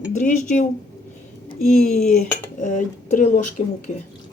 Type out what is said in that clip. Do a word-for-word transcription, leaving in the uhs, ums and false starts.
Дріжджів і е, три ложки муки.